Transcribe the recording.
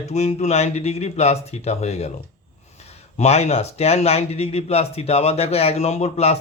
Two into 90 degree plus theta হয়ে গেল, minus tan 90 degree plus theta। আবার দেখো, এক নম্বর প্লাস।